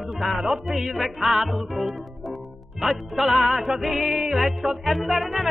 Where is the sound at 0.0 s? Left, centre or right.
Centre.